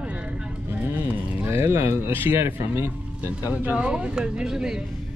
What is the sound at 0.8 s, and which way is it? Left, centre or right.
Speech, right.